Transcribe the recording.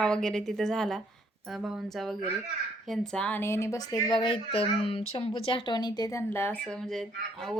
वगैरे तिथं झाला भाऊंचा वगैरे ह्यांचा. आणि यांनी बसलेत बघा इथं. शंभूची आठवण येते त्यांना असं म्हणजे.